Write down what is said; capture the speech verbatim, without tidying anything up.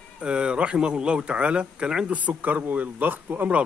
رحمه الله تعالى كان عنده السكر والضغط وأمراض.